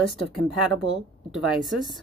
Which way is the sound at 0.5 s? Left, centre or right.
Centre.